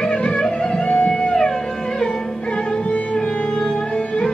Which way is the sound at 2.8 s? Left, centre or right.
Left.